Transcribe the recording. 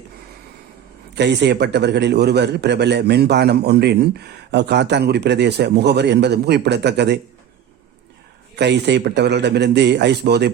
கைது செய்யப்பட்டவர்களில் ஒருவர் பிரபல மென்பானம் ஒன்றின் காத்தான்குடி பிரதேச முகவர் என்பதும் குறிப்பிடத்தக்கது. கைது செய்யப்பட்டவர்களிடமிருந்து ஐஸ் போதைப்